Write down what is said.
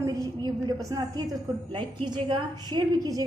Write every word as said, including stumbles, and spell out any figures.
मेरी ये वीडियो पसंद आती है तो इसको लाइक कीजिएगा, शेयर भी कीजिएगा।